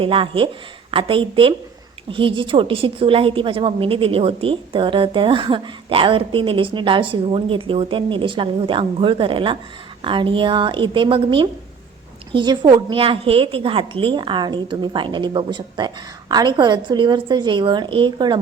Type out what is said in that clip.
आहे. आता इथे ही जी छोटीशी चूल आहे ती माझ्या मम्मीने दिली होती, तर त्यावरती निलेशने डाळ शिजवून घेतली होती आणि निलेश लागले होते आंघोळ करायला. आणि इथे मग मी ही जी फोडणी आहे ती घातली आणि तुम्ही फायनली बघू शकताय. आणि खरंच चुलीवरचं जेवण एक.